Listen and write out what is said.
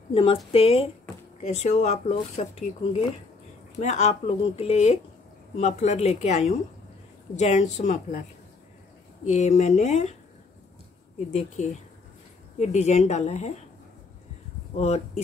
नमस्ते, कैसे हो आप लोग? सब ठीक होंगे। मैं आप लोगों के लिए एक मफलर लेके आई हूँ, जेंट्स मफलर। ये मैंने, ये देखिए, ये डिजाइन डाला है और।